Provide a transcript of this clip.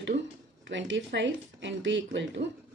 To 25 and b equal to.